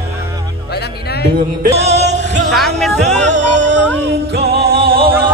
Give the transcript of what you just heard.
Đường đến Sang bên thứ.